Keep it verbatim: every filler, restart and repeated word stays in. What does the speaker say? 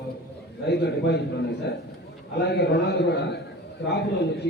రైతుల డిపాజిట్లు ఉన్నాయి సార్. అలాగే రుణాలు కూడా క్రాప్ లోన్ వచ్చి.